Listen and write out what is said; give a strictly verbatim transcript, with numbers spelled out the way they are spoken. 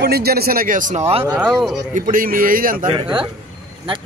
ఇప్పుడు నుంచి జనసేనకి వేస్తున్నావా? ఇప్పుడు మీ ఏజ్ ఎంత?